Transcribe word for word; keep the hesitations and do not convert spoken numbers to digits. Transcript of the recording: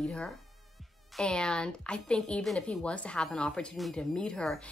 Her. And I think even if he was to have an opportunity to meet her,